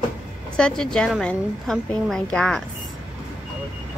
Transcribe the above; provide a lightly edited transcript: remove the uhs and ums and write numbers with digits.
Such a gentleman pumping my gas.